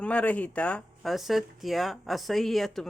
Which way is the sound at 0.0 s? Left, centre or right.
Left.